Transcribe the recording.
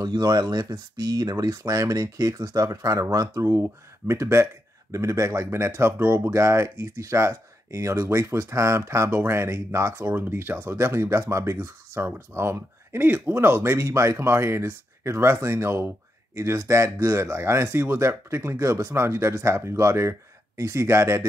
You know, that length and speed and really slamming in kicks and stuff and trying to run through Myktybek. The Myktybek, like, been that tough, durable guy, eats these shots, and, you know, just wait for his time, timed overhand, and he knocks over Madiev out. So definitely that's my biggest concern with this one. And he, who knows, maybe he might come out here and his wrestling, you know, it's just that good. Like, I didn't see it was that particularly good, but sometimes that just happens. You go out there and you see a guy that